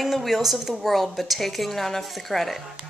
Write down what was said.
The wheels of the world but taking none of the credit.